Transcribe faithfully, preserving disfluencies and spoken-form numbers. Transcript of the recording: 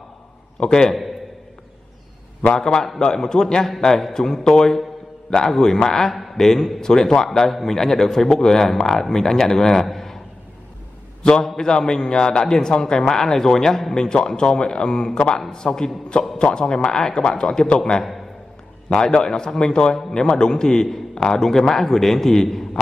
Ok. Và các bạn đợi một chút nhé. Đây, chúng tôi đã gửi mã đến số điện thoại. Đây, mình đã nhận được Facebook rồi này, mã mình đã nhận được rồi này. Rồi, bây giờ mình đã điền xong cái mã này rồi nhé. Mình chọn cho um, các bạn sau khi chọn, chọn xong cái mã ấy, các bạn chọn tiếp tục này. Đấy, đợi nó xác minh thôi. Nếu mà đúng thì à, đúng cái mã gửi đến thì.